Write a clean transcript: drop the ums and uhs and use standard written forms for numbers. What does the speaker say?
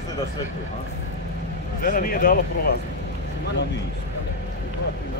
Izgleda sve to, a? Žena nije dala prolazno. Ma nisam.